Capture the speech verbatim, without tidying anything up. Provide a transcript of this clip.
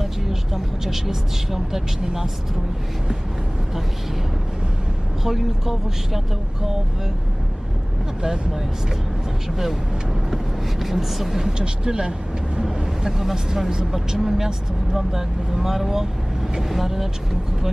Nadzieję, że tam chociaż jest świąteczny nastrój, taki choinkowo-światełkowy. Na pewno jest, zawsze był. Więc sobie chociaż tyle tego nastroju zobaczymy. Miasto wygląda, jakby wymarło. Na ryneczku nikogo.